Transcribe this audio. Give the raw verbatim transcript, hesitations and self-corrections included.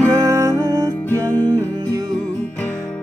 รักยังอยู่